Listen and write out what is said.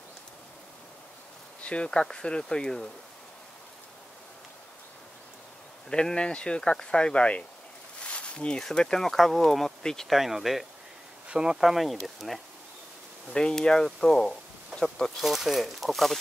収穫するという連年収穫栽培に全ての株を持っていきたいので、そのためにですね、レイアウトをちょっと調整、小株。